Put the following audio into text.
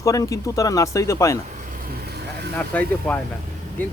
করেন কিন্তু তারা নার্সারিতে পায় না। হ্যাঁ, নার্সারিতে পায় না। কিন্তু।